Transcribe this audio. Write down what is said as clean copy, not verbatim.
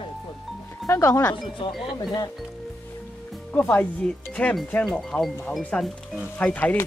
香港好難。我講俾你聽，嗰塊葉青唔青綠，厚唔厚身，係睇呢。